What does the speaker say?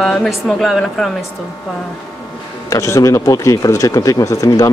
Imeli smo glave na pravem mestu. Kakšni so bili napotki pred začetkom tekme s strani Damjana?